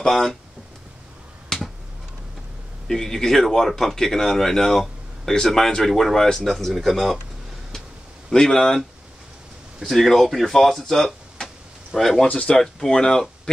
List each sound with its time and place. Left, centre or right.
0.0 s speech: centre
1.5 s finger snapping: centre
2.9 s speech: centre
8.3 s speech: centre
9.9 s speech: centre
12.3 s speech: left
12.5 s speech: centre